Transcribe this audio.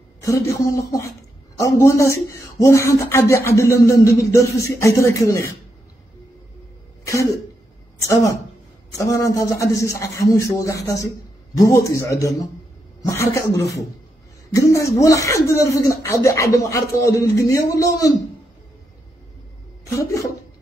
ተረዲእኩም ኣለኹም ኣሕዋት? ኣብ ኡጋንዳ ሲ ወላ ሓንቲ ዓዲ ዓዲ ለምለም ድብል ደርፊ ሲ ኣይትረክብን ኢኻ። ካልእ ጸባ፣ ጸባና እንታ ኣብዚ ዓዲ ሲ ሰዓት 5 ወጋሕታ ሲ ብቦጥ እዩ ዝዕደል ነው። መዓር ከዓ ግደፎ። ግን እንታይ ወላ ሓንቲ ደርፊ ግን ዓዲ ዓዲ መዓር ጸባ ድብል ግን የብሎምን። ተረዲእኩም?